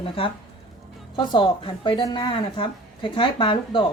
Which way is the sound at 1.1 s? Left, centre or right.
Centre.